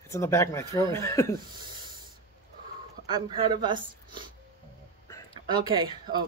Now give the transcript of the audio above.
It's in the back of my throat. I'm proud of us. Okay. Oh,